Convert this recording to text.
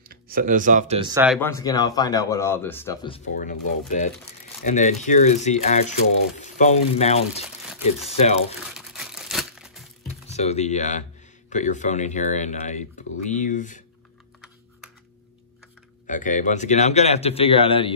Set this off to the side. Once again, I'll find out what all this stuff is for in a little bit. And then here is the actual phone mount itself. So the put your phone in here, and I believe... Okay, once again, I'm gonna have to figure out how to